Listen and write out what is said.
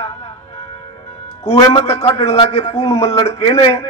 कुएं में तै काढण लागे पूर्णमल लड़के ने।